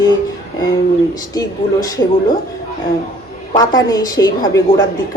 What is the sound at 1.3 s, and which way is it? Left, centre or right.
Speech, centre.